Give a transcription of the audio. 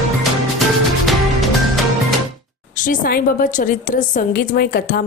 શ્રી સાંઈબાબા ચરિત્ર સંગીતમય કથા.